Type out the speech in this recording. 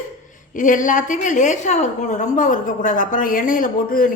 இது எல்லாத்தையுமே லேசாக வறுக்கணும், ரொம்ப வறுக்கக்கூடாது. அப்புறம் எண்ணெயில் போட்டு.